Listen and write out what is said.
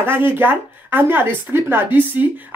Rare gyal, a mi a de strip na DC.